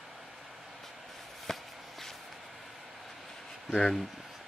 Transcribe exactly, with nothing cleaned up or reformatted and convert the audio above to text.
Then.